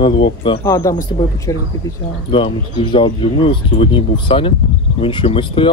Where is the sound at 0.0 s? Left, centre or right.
Centre.